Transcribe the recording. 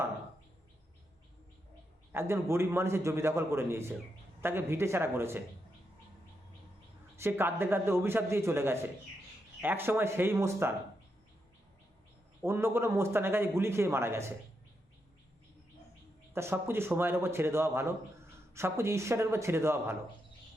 একজন গরিব মানুষের জমি দখল করে নিয়েছে, তাকে ভিটে ছাড়া করেছে, সে কাঁদতে কাঁদতে অভিশাপ দিয়ে চলে গেছে। এক সময় সেই মোস্তান অন্য কোনো মোস্তানের কাছে গুলি খেয়ে মারা গেছে। তা সব কিছু সময়ের ওপর ছেড়ে দেওয়া ভালো, সব কিছু ঈশ্বরের উপর ছেড়ে দেওয়া ভালো।